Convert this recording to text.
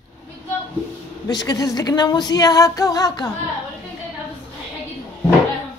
باش كتهز لك الناموسيه هكا وهكا. ولكن كنعاود حقيدهم.